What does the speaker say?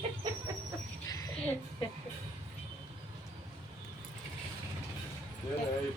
ಏನೇ?